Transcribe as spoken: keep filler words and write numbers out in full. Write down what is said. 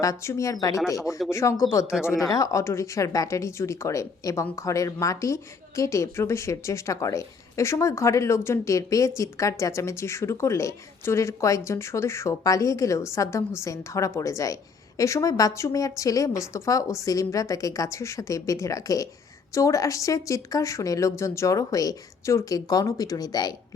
বাচ্চু মিয়ার বাড়িতে সংঘবদ্ধ চোরেরা অটোরিকশার ব্যাটারি চুরি করে এবং ঘরের মাটি কেটে প্রবেশের চেষ্টা করে। এ সময় ঘরের লোকজন টের পেয়ে চিৎকার চেঁচামেচি শুরু করলে চোরের কয়েকজন সদস্য পালিয়ে গেলেও সাদ্দাম হোসেন ধরা পড়ে যায়। এ সময় বাচ্চু মিয়ার ছেলে মোস্তফা ও সেলিমরা তাকে গাছের সাথে বেঁধে রাখে। চোর আসছে চিৎকার শুনে লোকজন জড়ো হয়ে চোরকে গণপিটুনি দেয়।